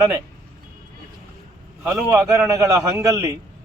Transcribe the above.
ಹಲವು ಹಗರಣಗಳ ಹಂಗಲ್ಲಿ.